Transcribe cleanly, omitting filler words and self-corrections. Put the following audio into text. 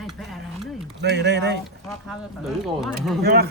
ได้ ได้ ได้ ได้ ได้